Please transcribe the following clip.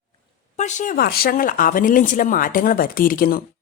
പക്ഷേ വർഷങ്ങൾ അവനിലും ചില മാറ്റങ്ങൾ വരുത്തിയിരിക്കുന്നു.